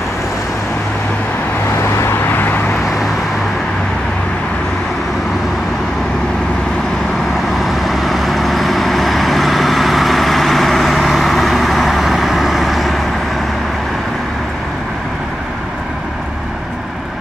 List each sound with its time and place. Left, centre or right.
1.8 s vehicle: left
7.6 s vehicle: centre